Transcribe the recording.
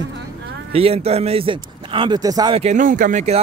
Y entonces me dicen, no, hombre, usted sabe que nunca me he quedado.